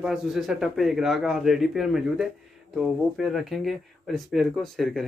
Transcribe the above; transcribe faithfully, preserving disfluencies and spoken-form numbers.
पास दूसरे सेटअप पे एक रा का ऑलरेडी पेयर मौजूद है, तो वो पेयर रखेंगे और इस पेयर को सेल करेंगे।